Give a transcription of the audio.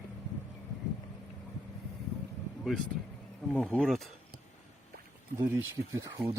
Быстро. Город до річки підходить.